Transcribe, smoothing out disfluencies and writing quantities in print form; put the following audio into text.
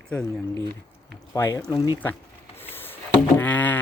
เครื่องอย่างดี ปล่อยลงนี้ก่อน